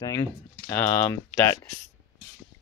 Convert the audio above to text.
Thing. That's.